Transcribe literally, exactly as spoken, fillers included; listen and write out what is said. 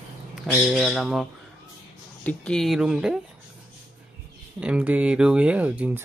ଏ ହେଲା ଆମ ଟିକି ରୁମ୍ଟେ, ଏମିତି ରୁହେ ଆଉ ଜିନିଷ।